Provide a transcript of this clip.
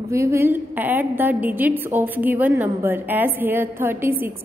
We will add the digits of given number, as here 36.